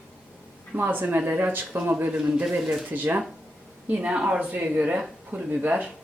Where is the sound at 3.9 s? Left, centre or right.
Right.